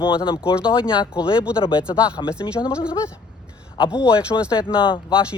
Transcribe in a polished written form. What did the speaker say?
Дзвоните нам кожного дня, коли буде робитися дах, а ми з цим нічого не можемо зробити. Або якщо вони стоять на вашій